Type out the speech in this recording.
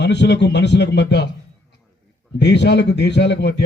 మనుషులకు మనుషులకు మధ్య, దేశాలకు దేశాలకు మధ్య.